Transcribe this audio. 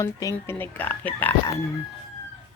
Munting pinagkakitaan.